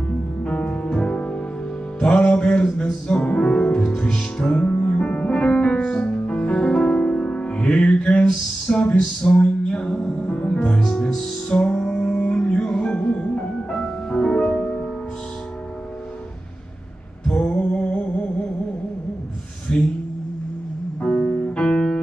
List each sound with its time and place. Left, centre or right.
0.4 s music: left
0.8 s music: left
4.6 s music: left
8.9 s music: centre
9.4 s a sound: left
10.0 s music: centre
10.3 s music: left
10.8 s music: centre
11.7 s music: left
17.3 s a sound: left
19.7 s mantra: left
21.0 s music: left
21.5 s music: left